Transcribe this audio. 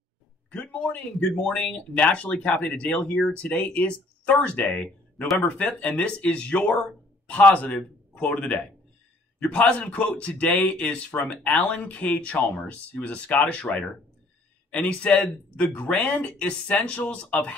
Good morning, good morning. Naturally Caffeinated Dale here. Today is Thursday, November 5th, and this is your positive quote of the day. Your positive quote today is from Alan K. Chalmers. He was a Scottish writer, and he said, "The grand essentials of